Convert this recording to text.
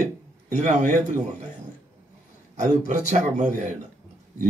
இல்லைன்னா அவன் ஏற்றுக்க மாட்டாங்க, அது பிரச்சாரம் மாதிரி ஆகிடும்.